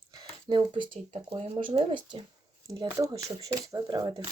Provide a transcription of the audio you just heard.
Не упустіть такої можливості для того, щоб щось виправити.